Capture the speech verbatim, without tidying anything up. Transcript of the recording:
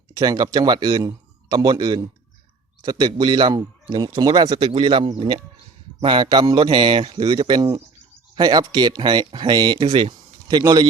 แข่งกับจังหวัดอื่นตำบลอื่น สตึกบุรีรัมย์หรือสมมติว่าสตึกบุรีรัมย์อย่างเงี้ย มหกรรมรถแห่หรือจะเป็น ให้อัปเกรดให้ให้จังซี่เทคโนโลยี